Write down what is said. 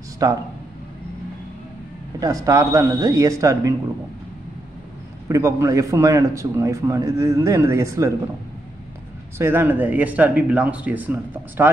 Star, ரைட்டா? Star தான் என்னது? ஏ ஸ்டார் பின்னு கொடுக்கும். இப்படி பார்ப்போம்ல, எஃப் மாதிரி நினச்சிக்கோங்க. எஃப் மாதிரி இது வந்து என்னது? எஸ்ஸில் இருக்கணும். ஸோ இதான் என்னது? A star B belongs to எஸ்ன்னு அர்த்தம். ஸ்டார்.